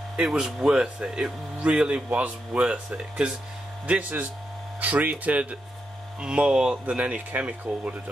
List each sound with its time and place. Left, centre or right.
0.1 s speech: centre